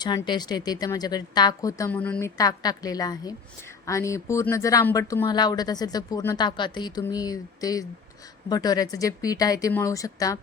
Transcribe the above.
छान टेस्ट येते. तर माझ्याकडे ताक होतं म्हणून मी ताक टाकलेलं आहे. आणि पूर्ण जर आंबट तुम्हाला आवडत असेल तर पूर्ण ताकातही तुम्ही ते भटोऱ्याचं जे पीठ आहे ते मळू शकता.